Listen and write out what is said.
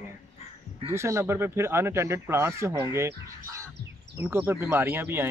दूसरे नंबर पे फिर अनअटेंडेड प्लांट्स जो होंगे उनके ऊपर बीमारियां भी आएंगी।